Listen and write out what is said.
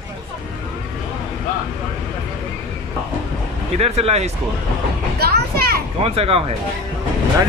किधर से लाए इसको? गांव से। कौन सा गांव है?